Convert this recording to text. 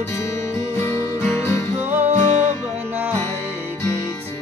टुरुको बनाएकै छु।